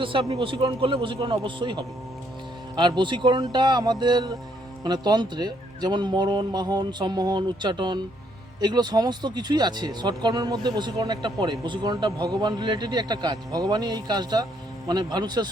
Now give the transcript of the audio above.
আপনি বশীকরণ করলে বশীকরণ অবশ্যই হবে। আর বশীকরণটা আমাদের মানে তন্ত্রে যেমন মরণ, মাহন, সম্মোহন, উচ্চাটন, এগুলো সমস্ত কিছুই আছে। ষটকর্মের মধ্যে বশীকরণ একটা পড়ে। বশীকরণটা ভগবান রিলেটেডই একটা কাজ। ভগবানই এই কাজটা মানে মানুষের।